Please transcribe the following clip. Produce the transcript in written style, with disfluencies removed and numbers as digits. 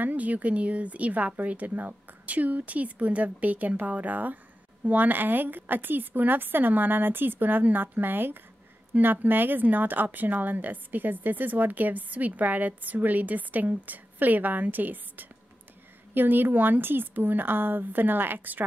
And you can use evaporated milk. 2 teaspoons of baking powder, 1 egg, a teaspoon of cinnamon, and a teaspoon of nutmeg. Nutmeg is not optional in this because this is what gives sweetbread its really distinct flavor and taste. You'll need 1 teaspoon of vanilla extract.